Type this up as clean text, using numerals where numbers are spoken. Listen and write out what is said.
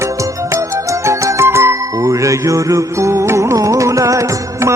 പുഴയൊരു പൂണൂലായി.